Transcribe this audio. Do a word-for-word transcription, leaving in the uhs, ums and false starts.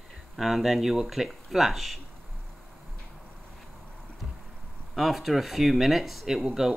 And then you will click flash. After a few minutes, it will go